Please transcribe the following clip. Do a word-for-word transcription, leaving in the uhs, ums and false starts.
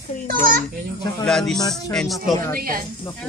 From Gladys and Stop.